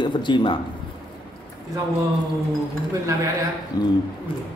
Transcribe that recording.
Phân chim à? Cái rau bên lá bé này á? Ừ.